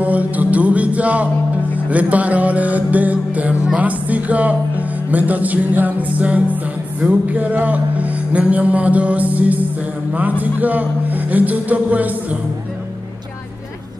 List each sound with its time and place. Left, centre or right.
0.0 s music: right
1.9 s a man's voice: right